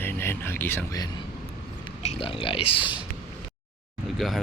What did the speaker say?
Ayun, ayun, hagisan ko yan. Lang guys. Naghahanap.